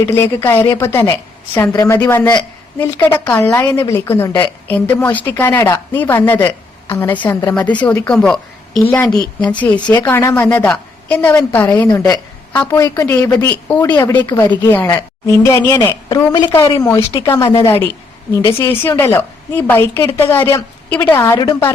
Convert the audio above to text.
വീട്ടിലേക്ക് കയറിയപ്പോ തന്നെ ചന്ദ്രമതി വന്ന് നിൽക്കട കള്ള എന്ന് വിളിക്കുന്നുണ്ട്. എന്ത് മോഷ്ടിക്കാനാടാ നീ വന്നത്? അങ്ങനെ ചന്ദ്രമതി ചോദിക്കുമ്പോ ഇല്ലാന്റി, ഞാൻ ചേച്ചിയെ കാണാൻ വന്നതാ എന്നവൻ പറയുന്നുണ്ട്. അപ്പോഴേക്കും രേവതി ഓടി അവിടേക്ക് വരികയാണ്. നിന്റെ അനിയനെ റൂമിൽ കയറി മോഷ്ടിക്കാൻ വന്നതാടി. നിന്റെ ചേച്ചിയുണ്ടല്ലോ, നീ ബൈക്ക് എടുത്ത കാര്യം ഇവിടെ ആരോടും.